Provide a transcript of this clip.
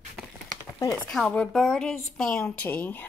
But it's called Roberta's Bounty.